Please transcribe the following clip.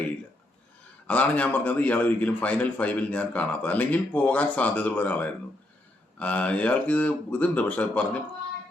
കഴിയില്ല. അതാണ് ഞാൻ പറഞ്ഞത്, ഇയാളെ ഒരിക്കലും ഫൈനൽ ഫൈവിൽ ഞാൻ കാണാത്തത്. അല്ലെങ്കിൽ പോകാൻ സാധ്യതയുള്ള ഒരാളായിരുന്നു. ഇയാൾക്ക് ഇതുണ്ട്, പക്ഷെ പറഞ്ഞ്.